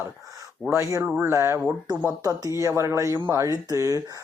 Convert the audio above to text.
உலகில் உள்ள ஒட்டுமொத்த தீயவர்களையும் அழித்து.